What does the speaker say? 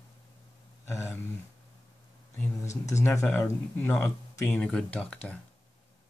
You know, there's never not being a good doctor.